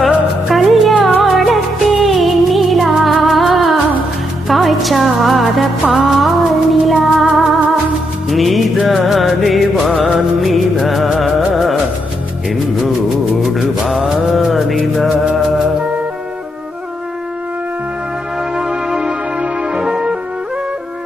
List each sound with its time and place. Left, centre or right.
0.5 s music: centre
9.9 s music: right
10.4 s music: centre
13.4 s music: centre
18.6 s music: right